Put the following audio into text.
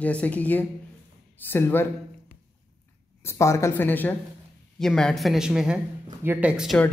जैसे कि ये silver sparkle finish है, ये मैट फिनिश में है, ये टेक्सचर्ड।